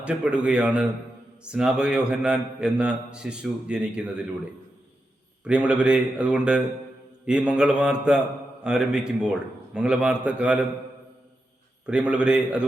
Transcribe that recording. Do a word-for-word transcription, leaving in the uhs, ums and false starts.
മാറ്റപ്പെടുകയാണ് സ്നാപക യോഹന്നാൻ എന്ന ശിശു ജനിക്കുന്നതിലൂടെ. പ്രിയമുള്ളവരെ, അതുകൊണ്ട് ഈ മംഗളവാർത്ത ആരംഭിക്കുമ്പോൾ, മംഗളവാർത്ത കാലം, പ്രിയമുള്ളവരെ, അത്.